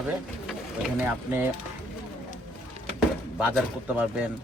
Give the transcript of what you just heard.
ওখানে আপনি বাজার করতে পারবেন।